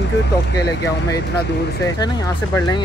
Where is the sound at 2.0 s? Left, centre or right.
Centre.